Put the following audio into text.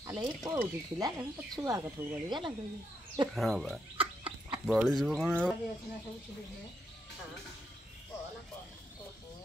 ଆଲେ ଏଇ କୋଉଠି ଥିଲା? ଛୁଆଙ୍କଠୁ ବଳିଗଲା। ହଁ ବା, ବଳିଯିବ କ'ଣ ଆଉ? କହନା କହନା।